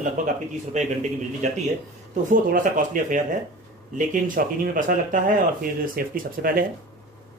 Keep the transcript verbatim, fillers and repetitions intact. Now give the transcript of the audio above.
लगभग आपकी तीस रुपये एक घंटे की बिजली जाती है, तो वो थोड़ा सा कॉस्टली अफेयर है, लेकिन शौकीनी में पैसा लगता है और फिर सेफ्टी सबसे पहले है।